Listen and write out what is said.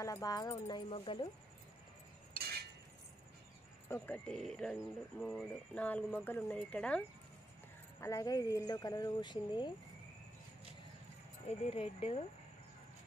చాలా బాగా ఉన్నాయి మొగ్గలు. 1 2 3 4 మొగ్గలు ఉన్నాయి ఇక్కడ. అలాగే ఇది ఎల్లో కలర్ పూసింది, ఇది రెడ్.